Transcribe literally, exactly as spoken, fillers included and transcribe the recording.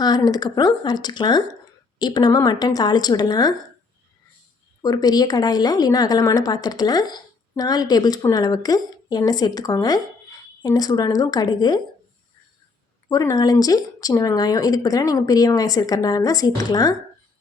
ஆறுனதுக்கப்புறம் அரைச்சிக்கலாம். இப்போ நம்ம மட்டன் தாளித்து விடலாம். ஒரு பெரிய கடாயில் இல்லைன்னா அகலமான பாத்திரத்தில் நாலு டேபிள் ஸ்பூன் அளவுக்கு எண்ணெய் சேர்த்துக்கோங்க. எண்ணெய் சூடானதும் கடுகு, ஒரு நாலஞ்சு சின்ன வெங்காயம். இதுக்கு பதிலாக நீங்கள் பெரிய வெங்காயம் சேர்க்குறதா இருந்தால் சேர்த்துக்கலாம்.